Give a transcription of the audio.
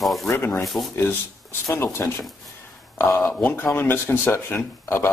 Cause ribbon wrinkle is spindle tension. One common misconception about